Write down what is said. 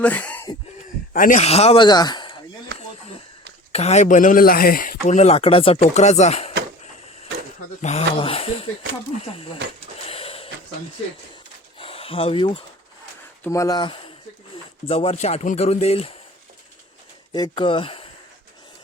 आणि हा बघा काय बनवलेला आहे, पूर्ण लाकडाचा टोकराचा. वा वा. पेक्षा पण चांगला आहे सनसेट. हा व्ह्यू तुम्हाला जव्हारची आठवण करून देईल एक.